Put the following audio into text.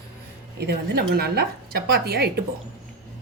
இதை வந்து நம்ம நல்லா சப்பாத்தியாக இட்டுப்போம்.